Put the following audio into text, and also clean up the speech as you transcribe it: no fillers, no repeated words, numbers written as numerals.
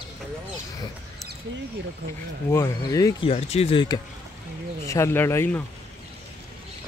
एक ही रखा हुआ है। वो है एक ही, हर चीज़ एक है, शायद लड़ाई ना।